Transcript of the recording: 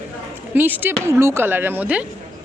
মিষ্টি এবং ব্লু কালারের মধ্যে।